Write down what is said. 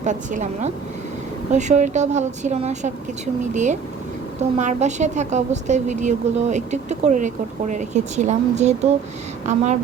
পাচ্ছিলাম না। তো শরীরটাও ভালো ছিল না, সব কিছু মিলিয়ে। তো মার বাসায় থাকা অবস্থায় ভিডিওগুলো একটু একটু করে রেকর্ড করে রেখেছিলাম, যেহেতু আমার।